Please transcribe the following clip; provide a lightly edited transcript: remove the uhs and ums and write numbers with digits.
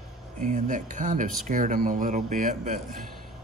And that kind of scared them a little bit, but